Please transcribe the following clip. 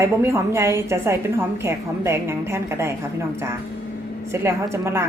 บ่มีหอมใหญ่จะใส่เป็นหอมแขกหอมแดงหยังแทนก็ได้ค่ะพี่น้องจ๋า เสร็จแล้วเราจะมาล้าง